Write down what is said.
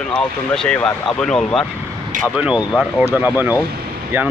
Altında şey var, abone ol var. Abone ol var. Oradan abone ol.